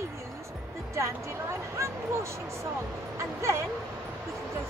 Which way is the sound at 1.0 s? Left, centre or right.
Right.